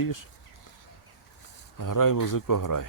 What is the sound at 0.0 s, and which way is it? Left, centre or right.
Speech, left.